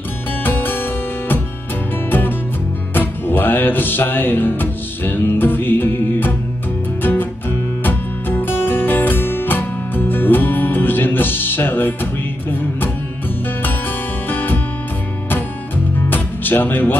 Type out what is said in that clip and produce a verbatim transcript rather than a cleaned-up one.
Why the silence and the fear? Who's in the cellar creeping? Tell me why.